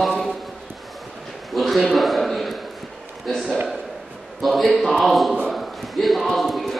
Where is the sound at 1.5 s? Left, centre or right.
Centre.